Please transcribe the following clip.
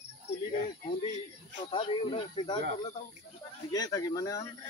कुली रे খুঁদি তথাপি ওটা সিধা করলে তো ঠিকই থাকে মানে।